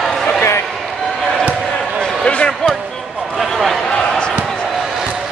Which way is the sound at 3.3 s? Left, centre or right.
Centre.